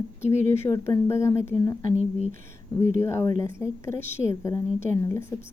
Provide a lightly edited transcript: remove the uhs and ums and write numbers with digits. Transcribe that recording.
की व्हिडिओ शेवटपर्यंत बघा मैत्रिणींनो, आणि व्हिडिओ आवडल्यास लाईक करा, शेअर करा आणि चॅनलला सबस्क्राईब.